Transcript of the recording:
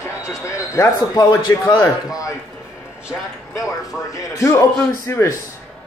That's the power Jay Cutler. Two open receivers.